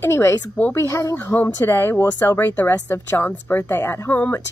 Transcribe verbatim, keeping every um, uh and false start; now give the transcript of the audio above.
Anyways, we'll be heading home today. We'll celebrate the rest of John's birthday at home.